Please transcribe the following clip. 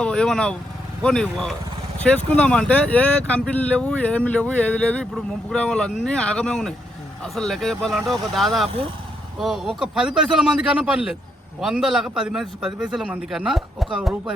ఏమన్నా పోనీ చేసుకుందామంటే ఏ కంపెనీలు లేవు, ఏమి లేవు, ఏది లేదు. ఇప్పుడు ముంపు గ్రామాలు అన్నీ ఆగమే ఉన్నాయి. అసలు లెక్క చెప్పాలంటే ఒక దాదాపు ఒక 10 పైసల మంది కన్నా పని లేదు. 100 లేక 10 పైసల మంది కన్నా ఒక రూపాయి.